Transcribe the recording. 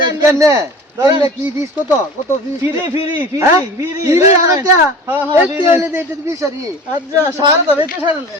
কেমনে কেমনে কি ফিস কত কত ফিস? Free free free. হ্যাঁ? ফ্রি। ফ্রি আরেকটা? হ্যাঁ, এই হইলে এটা বিচারি। আচ্ছা, সার তো বেঁচে সার।